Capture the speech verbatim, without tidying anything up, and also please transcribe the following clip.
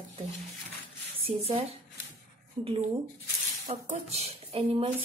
सकते हैं। Scissor, glue और कुछ एनिमल्स।